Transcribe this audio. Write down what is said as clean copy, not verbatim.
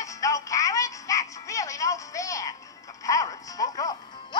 No carrots? That's really no fair. The parrot spoke up.